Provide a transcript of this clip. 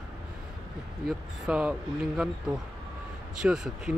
역사 울림관도 지어서.